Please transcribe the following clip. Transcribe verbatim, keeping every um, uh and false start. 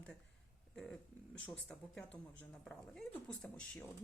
Шоста, бо п'яту ми вже набрали. І допустимо ще одну.